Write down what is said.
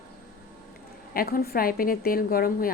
এখন ফ্রাই প্যানে তেল গরম হয়ে